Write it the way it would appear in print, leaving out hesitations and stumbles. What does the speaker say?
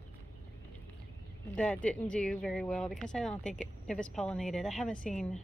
That didn't do very well because I don't think it was pollinated. I haven't seen